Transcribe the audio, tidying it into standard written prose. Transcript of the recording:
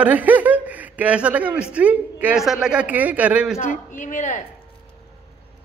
अरे कैसा लगा मिस्ट्री, कैसा लगा केक? अरे मिस्ट्री ये मेरा है।